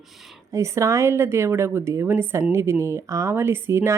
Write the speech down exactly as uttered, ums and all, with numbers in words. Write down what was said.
ఇశ్రాయేలు దేవుడగు దేవుని సన్నిధిని ఆవలి సీనాయి.